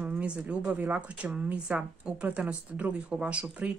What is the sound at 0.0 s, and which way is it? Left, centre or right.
Speech, right.